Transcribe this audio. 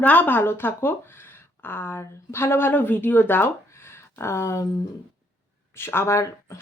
ভালো থাকো আর ভালো ভালো ভিডিও দাও। আবার।